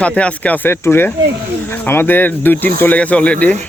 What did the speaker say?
সাথে আজকে আছে ট্যুরে। আমাদের দুই টিম চলে গেছে অলরেডি।